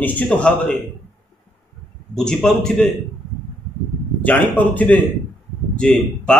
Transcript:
ନିଶ୍ଚିତ ଭାବରେ ବୁଝିପାରୁଥିବେ, ଜାଣିପାରୁଥିବେ ଯେ।